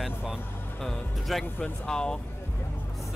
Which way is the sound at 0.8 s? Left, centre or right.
Centre.